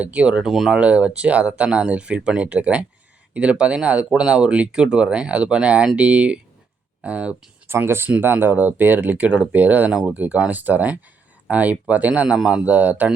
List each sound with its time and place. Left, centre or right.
0.0 s speech: centre
0.5 s speech: centre
0.8 s speech: centre
7.7 s speech: right